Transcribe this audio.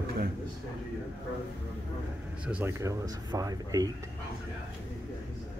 Okay. This says like LS 58.